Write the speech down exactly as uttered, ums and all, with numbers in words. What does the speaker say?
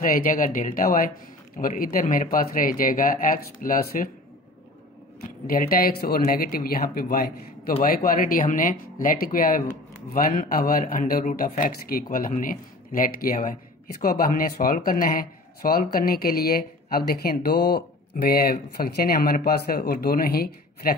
रह जाएगा delta Y और इधर मेरे पास रह जाएगा x plus delta x और नेगेटिव यहाँ पे वाई। तो वाई को ऑलरेडी हमने लेट किया है one over under root of x के इक्वल हमने लेट किया हुआ है। इसको अब हमने सॉल्व करना है। सॉल्व करने के लिए अब देखें दो फंक्शन है हमारे पास और दोनों ही।